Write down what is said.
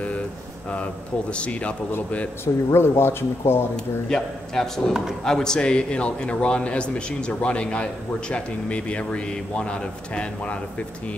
To pull the seed up a little bit. So you're really watching the quality very. Yep, absolutely. I would say in a run, as the machines are running, we're checking maybe every 1 out of 10, 1 out of 15.